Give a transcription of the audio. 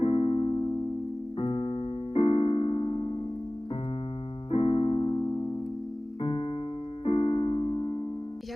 Я